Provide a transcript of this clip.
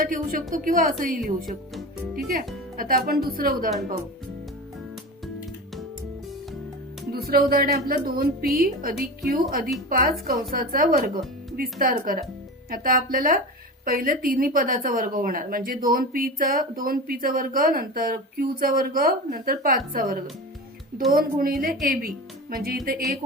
ठेवू शकतो किंवा असंही लिहू शकतो. ठीक आहे. आता आपण दुसरं उदाहरण पाहू. दुसरं उदाहरण आहे आपलं 2p अधिक क्यू अधिक 5 कंसाचा वर्ग, विस्तार करा. आता आपल्याला पहिले तिन्ही पदाचा वर्ग होणार, म्हणजे 2 पीचा वर्ग, नंतर क्यूचा वर्ग, नंतर 5चा वर्ग. 2 गुणिले AB म्हणजे इथे ए.